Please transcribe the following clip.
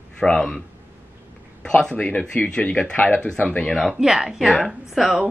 From possibly in the future you got tied up to something, you know? Yeah. So.